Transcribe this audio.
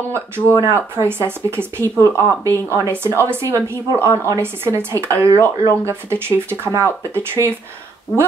Drawn out process because people aren't being honest, and obviously when people aren't honest, it's going to take a lot longer for the truth to come out, but the truth will